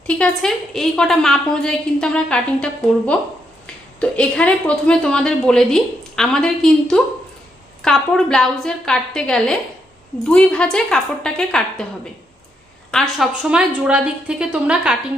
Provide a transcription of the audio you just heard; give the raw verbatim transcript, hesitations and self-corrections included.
ঠিক আছে? এই কটা মাপ অনুযায়ী কিন্তু আমরা কাটিংটা করব। তো এখানে প্রথমে তোমাদের বলে দিই, আমাদের কিন্তু কাপড় ব্লাউজের কাটতে গেলে দুই ভাঁজে কাপড়টাকে কাটতে হবে, আর সবসময় জোড়া দিক থেকে তোমরা কাটিং।